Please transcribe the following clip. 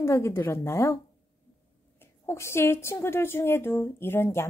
생각이 들었나요? 혹시 친구들 중에도 이런